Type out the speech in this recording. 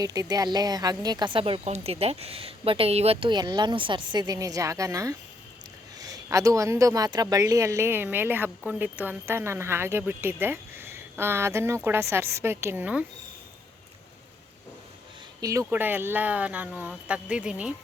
ಇಟ್ಟಿದ್ದೆ, ಅಲ್ಲೇ ಹಾಗೆ ಕಸ ಬಳ್ಕೊತಿದ್ದೆ. ಬಟ್ ಇವತ್ತು ಎಲ್ಲನೂ ಸರ್ಸಿದ್ದೀನಿ ಜಾಗನ. ಅದು ಒಂದು ಮಾತ್ರ ಬಳ್ಳಿಯಲ್ಲಿ ಮೇಲೆ ಹಬ್ಕೊಂಡಿತ್ತು ಅಂತ ನಾನು ಹಾಗೆ ಬಿಟ್ಟಿದ್ದೆ, ಅದನ್ನು ಕೂಡ ಸರ್ಸ್ಬೇಕಿನ್ನು. ಇಲ್ಲೂ ಕೂಡ ಎಲ್ಲ ನಾನು ತೆಗ್ದಿದ್ದೀನಿ.